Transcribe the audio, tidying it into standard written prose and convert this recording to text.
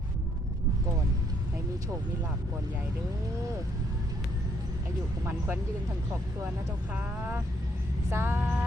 ก่อนให้มีโชคมีลาภก่อนใหญ่เด้อ อายุก็มันขวัญยืนทั้งครอบครัวนะเจ้าค่ะ สา